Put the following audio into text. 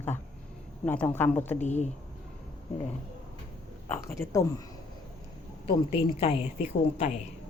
ค่ะ นายทองคำบุษดี ก็จะต้มตีนไก่ซี่โครงไก่